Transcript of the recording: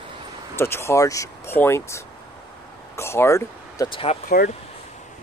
The ChargePoint card, the tap card.